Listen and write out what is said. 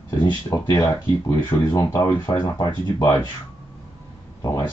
Se a gente alterar aqui para o eixo horizontal, ele faz na parte de baixo. Então essa